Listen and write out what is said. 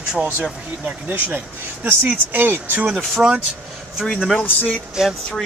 Controls there for heat and air conditioning. This seat's 8, 2 in the front, 3 in the middle seat, and 3